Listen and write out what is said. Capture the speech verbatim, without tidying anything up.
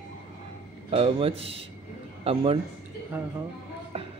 How much amount?